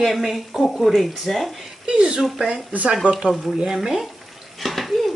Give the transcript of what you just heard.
Jemy kukurydzę i zupę zagotowujemy. I